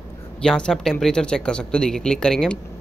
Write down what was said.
यहाँ से आप टेम्परेचर चेक कर सकते हो। देखिए क्लिक करेंगे।